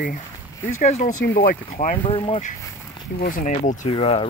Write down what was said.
These guys don't seem to like to climb very much. He wasn't able to